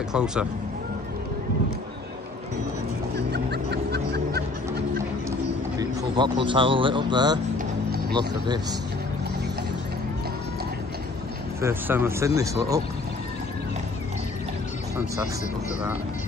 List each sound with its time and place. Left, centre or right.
0.1 s speech: centre
3.2 s music: right
5.8 s a sound: centre
6.4 s speech: centre
11.6 s speech: centre